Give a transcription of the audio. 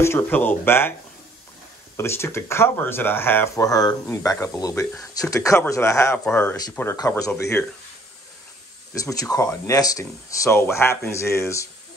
Pushed her pillow back, but then she took the covers that I have for her. Let me back up a little bit. She took the covers that I have for her and she put her covers over here. This is what you call nesting. So what happens is